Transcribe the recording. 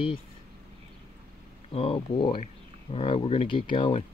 Oh boy. All right, we're going to get going.